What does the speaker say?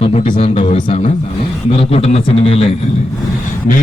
മമ്മൂട്ടി സാറിന്റെ വോയിസ് ആണ്. നിറക്കൂട്ടെന്ന സിനിമയിലെ.